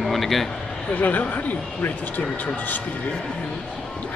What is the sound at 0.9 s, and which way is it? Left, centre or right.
Speech, left.